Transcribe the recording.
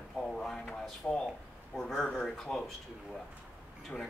Paul Ryan last fall, were very, very close to an